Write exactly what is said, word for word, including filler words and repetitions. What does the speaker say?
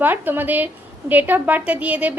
Birth, তোমাদের date of বার্থটা দিয়ে দেবে।